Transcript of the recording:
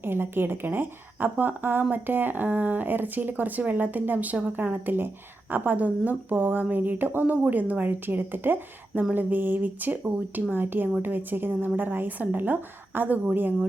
ഇളക്കിയെടുക്കണേ. അപ്പോൾ ആ മറ്റേ ഇറച്ചിയിൽ കുറച്ച് വെള്ളത്തിന്റെ അംശമൊക്കെ കാണത്തില്ലേ, അപ്പോൾ അതൊന്ന് പോകാൻ വേണ്ടിയിട്ട് ഒന്നും കൂടി ഒന്ന് വഴറ്റിയെടുത്തിട്ട് നമ്മൾ വേവിച്ച് ഊറ്റി മാറ്റി അങ്ങോട്ട് വെച്ചേക്കുന്ന നമ്മുടെ റൈസ് ഉണ്ടല്ലോ, അതുകൂടി അങ്ങോട്ട്.